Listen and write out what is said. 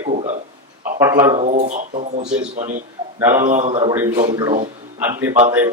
ఎక్కువ కాదు. అప్పట్లో మొత్తం మూసేసుకొని నెలల నెలల తరబడి ఇంట్లో ఉండడం, అన్ని బంద్.